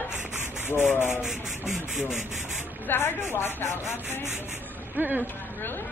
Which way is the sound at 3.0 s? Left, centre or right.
Left.